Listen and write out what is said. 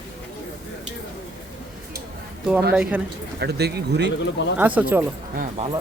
তো আমরা এখানে একটু দেখি ঘুরি। আচ্ছা চলো। হ্যাঁ ভালো।